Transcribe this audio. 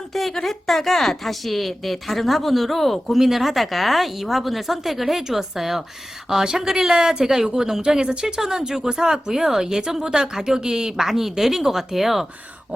선택을 했다가 다시 네, 다른 화분으로 고민을 하다가 이 화분을 선택을 해 주었어요. 샹그릴라 제가 요거 농장에서 7,000원 주고 사왔고요. 예전보다 가격이 많이 내린 것 같아요.